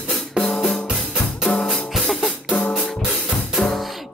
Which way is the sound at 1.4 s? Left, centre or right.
Centre.